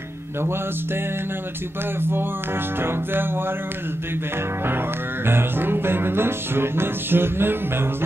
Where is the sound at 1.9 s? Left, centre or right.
Right.